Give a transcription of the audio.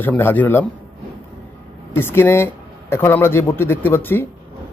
সামনে হাজির হলাম। স্ক্রিনে এখন আমরা যে বোর্ডটি দেখতে পাচ্ছি,